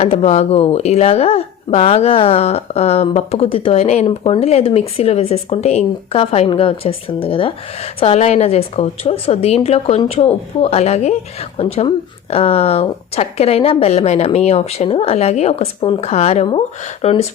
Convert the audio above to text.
అంత బాగోవు. ఇలాగా బాగా బప్పగుత్తితో అయినా ఎనుపుకోండి, లేదు మిక్సీలో వేసేసుకుంటే ఇంకా ఫైన్గా వచ్చేస్తుంది కదా. సో అలా అయినా చేసుకోవచ్చు. సో దీంట్లో కొంచెం ఉప్పు, అలాగే కొంచెం చక్కెరైనా బెల్లమైనా మీ ఆప్షను, అలాగే ఒక స్పూన్ కారము, 2